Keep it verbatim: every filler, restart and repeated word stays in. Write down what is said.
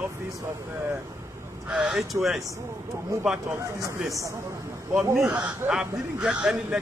Office of uh, uh, H O S to move out of this place. But me, I didn't get any letter.